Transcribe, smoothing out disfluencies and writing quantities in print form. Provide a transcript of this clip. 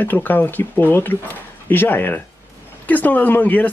Trocar aqui por outro e já era. Questão das mangueiras.